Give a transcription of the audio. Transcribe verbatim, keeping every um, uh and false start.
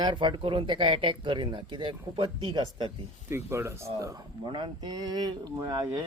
फट करून तेका एटॅक करिना, कित्याक खूपच तीख आसता ती. तिखट आसता. म्हणून ती हे.